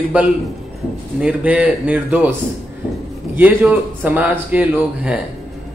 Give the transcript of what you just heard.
निर्बल, निर्भय, निर्दोष, ये जो समाज के लोग हैं।